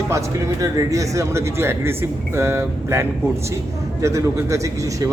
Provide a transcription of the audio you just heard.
5 kilometre রেডিয়াসে আমরা কিছু aggressive plan করছি, যাতে লোকের কাছে কিছু সেবা।